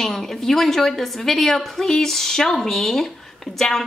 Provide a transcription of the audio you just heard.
If you enjoyed this video, please show me down.